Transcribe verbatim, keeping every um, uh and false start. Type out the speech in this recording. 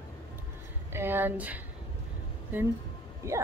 And then, yeah.